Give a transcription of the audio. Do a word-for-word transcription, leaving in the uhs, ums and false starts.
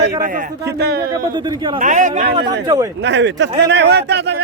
करायचं असतं तर आम्ही वेगळ्या पद्धतीने केला असता. नाही, गावात आमच्या होय. नाही होय, तसलं नाही होय दादा.